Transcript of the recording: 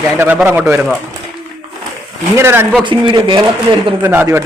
അതിന്റെ റബ്ബർ അങ്ങോട്ട് വരുന്നത്. ഇങ്ങനെ ഒരു അൺബോക്സിംഗ് വീഡിയോ കേരളത്തിന്റെ ചരിത്രത്തിൽ തന്നെ ആദ്യമായിട്ട്.